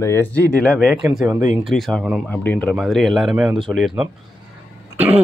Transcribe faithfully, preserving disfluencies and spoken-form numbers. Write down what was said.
இந்த எஸ்ஜிடியில் வேக்கன்சி வந்து இன்க்ரீஸ் ஆகணும் அப்படின்ற மாதிரி எல்லாருமே வந்து சொல்லியிருந்தோம்.